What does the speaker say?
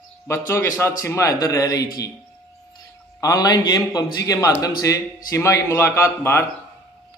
बच्चों के साथ सीमा हैदर रह रही थी। Online game PUBG के माध्यम से सीमा की मुलाकात भारत।